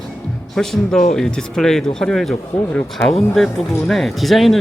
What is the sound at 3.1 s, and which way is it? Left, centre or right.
Speech, centre.